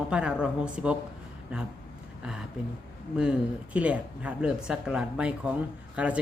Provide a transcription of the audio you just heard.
2566 นะครับ เป็นมื้อที่แรกนะครับ เริ่มศักราชใหม่ของข้าราช